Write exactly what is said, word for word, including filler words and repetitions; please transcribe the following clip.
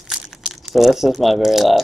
So this is my very last.